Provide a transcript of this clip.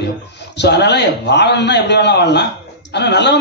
So அதனால வாழணும்னா எப்படி வேணா வாழலாம், ஆனால் நல்லவன்.